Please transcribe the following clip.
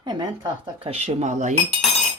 Hemen tahta kaşığımı alayım.